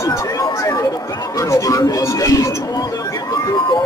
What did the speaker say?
Turnover on the